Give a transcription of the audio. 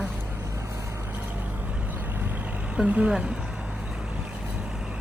เพื่อนๆ